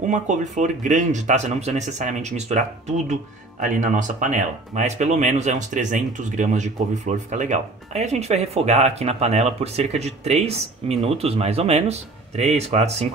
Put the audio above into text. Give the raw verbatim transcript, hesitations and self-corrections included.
Uma couve-flor grande, tá? Você não precisa necessariamente misturar tudo ali na nossa panela, mas pelo menos é uns trezentos gramas de couve-flor, fica legal. Aí a gente vai refogar aqui na panela por cerca de três minutos, mais ou menos, três, quatro, cinco.